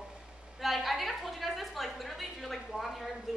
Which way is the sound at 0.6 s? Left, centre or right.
Centre.